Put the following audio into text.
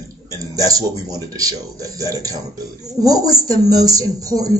And that's what we wanted to show, that accountability. What was the most important